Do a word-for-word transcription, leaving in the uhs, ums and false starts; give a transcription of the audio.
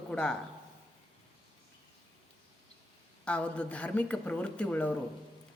ಕೂಡ ಆ ಒಂದು ಧಾರ್ಮಿಕ ಪ್ರವೃತ್ತಿ ಉಳ್ಳವರು.